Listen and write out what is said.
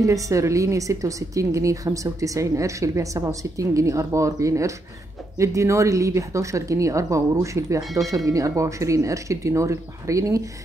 الاسترليني 66 جنيه 95 قرش، البيع 67 جنيه 44 قرش. الدينار الليبي 11 جنيه 4 قروش، البيع 11 جنيه 24 قرش. الدينار البحريني.